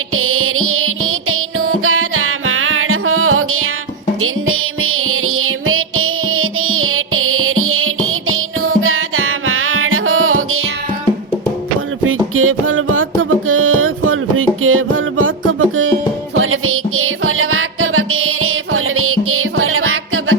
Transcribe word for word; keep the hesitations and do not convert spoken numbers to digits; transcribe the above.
ਢੇਰੀਏ ਨੀ ਤੈਨੂੰ ਕਾਹਦਾ ਮਾਣ ਹੋ ਗਿਆ। ਜਿੰਦੇ ਮੇਰੀਏ ਮਿੱਟੀ ਦੀ ਢੇਰੀਏ ਨੀ ਤੈਨੂੰ ਕਾਹਦਾ ਮਾਣ ਹੋ ਗਿਆ। ਫੁੱਲ ਫਿੱਕੇ ਫਲ ਬੱਕ ਬਕੇ, ਫੁੱਲ ਫਿੱਕੇ ਫਲ ਬੱਕ ਬਕੇ। ਫੁੱਲ ਫਿੱਕੇ ਫੁੱਲ ਵੱਕ ਬਕੇਰੇ, ਫੁੱਲ ਫਿੱਕੇ ਫੁੱਲ ਵੱਕ।